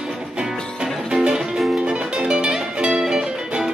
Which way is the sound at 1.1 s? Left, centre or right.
Centre.